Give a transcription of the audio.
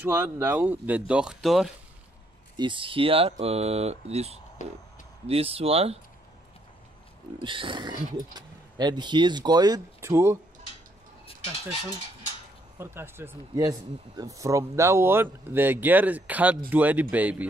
One now, the doctor is here. This one, and he is going to castration, for castration. Yes, from now on the girl can't do any baby.